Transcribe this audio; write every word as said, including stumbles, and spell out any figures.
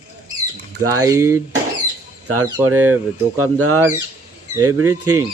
Guide, তারপরে দোকানদার, everything.